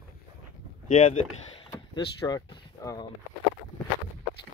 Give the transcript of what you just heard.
Yeah, this truck,